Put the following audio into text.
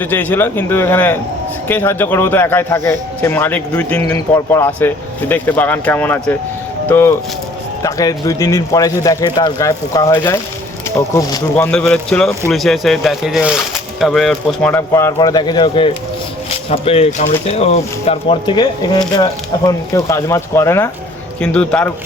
চেয়েছিল, কিন্তু এখানে কে সাহায্য করবো, তো একাই থাকে। সে মালিক 2-3 দিন পর পর আসে যে দেখতে বাগান কেমন আছে। তো তাকে 2-3 দিন পরে এসে দেখে তার গায়ে পোকা হয়ে যায়, ও খুব দুর্গন্ধ বেরোচ্ছিলো। পুলিশে এসে দেখে যে, তারপরে পোস্টমর্টম করার পরে দেখে যে ওকে সাপে কামড়েছে। ও তারপর থেকে এখানে এখন কেউ কাজ মাজ করে না, কিন্তু তার।